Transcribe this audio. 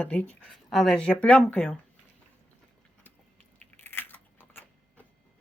Але ж я плямкаю.